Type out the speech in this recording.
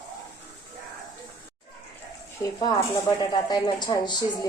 हे पहा, आपला बटाटा आता ना छान शिजले.